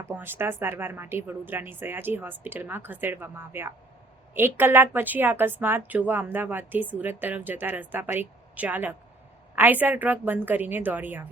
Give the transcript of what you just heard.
પહોંચતા સારવાર માટે વડોદરાની સયાજી હોસ્પિટલમાં ખસેડવામાં આવ્યા. એક કલાક પછી આ અકસ્માત જોવા અમદાવાદથી સુરત તરફ જતા રસ્તા પર એક ચાલક આઈસર ટ્રક બંધ કરીને દોડી આવ્યો.